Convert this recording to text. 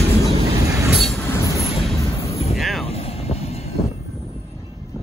Down.